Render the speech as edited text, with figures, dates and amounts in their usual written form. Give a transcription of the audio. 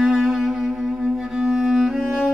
(no speech)